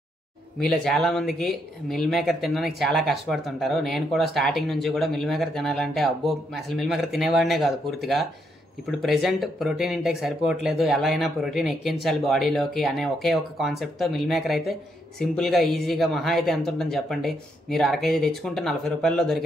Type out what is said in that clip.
మీలో చాలామందికి meal maker తినడానికి చాలా కష్టపడుతుంటారు. నేను కూడా స్టార్టింగ్ నుంచి కూడా మిల్ మేకర్ తినాలంటే అబ్బో అసలు మిల్ మేకర్ తినేవాడినే కాదు పూర్తిగా. ఇప్పుడు present protein intake సరిపోవట్లేదు, ఎలా అయినా ప్రోటీన్ ఎక్కించాలి బాడీలోకి అనే ఒకే ఒక కాన్సెప్ట్తో మిల్ మేకర్ అయితే సింపుల్గా ఈజీగా మహా అయితే ఎంత ఉంటుంది చెప్పండి, మీరు అర కేజీ తెచ్చుకుంటే 40 రూపాయల్లో దొరికే.